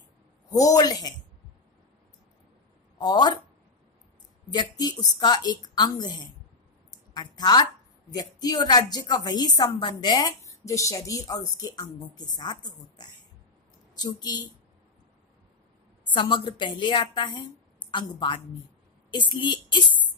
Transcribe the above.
Whole है और व्यक्ति उसका एक अंग है। अर्थात व्यक्ति और राज्य का वही संबंध है जो शरीर और उसके अंगों के साथ होता है। क्योंकि समग्र पहले आता है, अंग बाद में, इसलिए इस